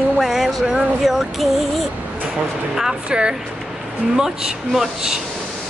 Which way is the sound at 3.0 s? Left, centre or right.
Centre.